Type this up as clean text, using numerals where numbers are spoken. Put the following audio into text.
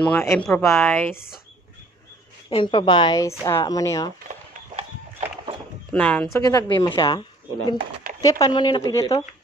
Mga improvise. Improvise, amo ni, oh. Nan. So, gintagbi mo siya? Wala. Tipan mo ni napilit to?